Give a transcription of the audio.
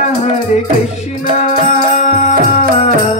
Hare Krishna.